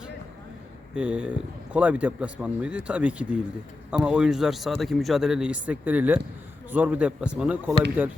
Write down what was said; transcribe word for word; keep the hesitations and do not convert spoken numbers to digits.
Ee, kolay bir deplasman mıydı? Tabii ki değildi. Ama oyuncular sahadaki mücadeleyle, istekleriyle zor bir deplasmanı kolay bir